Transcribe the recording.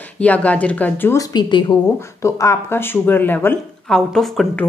या गाजर का जूस पीते हो तो आपका sugar level out of control।